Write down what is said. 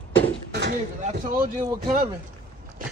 I told you it was coming.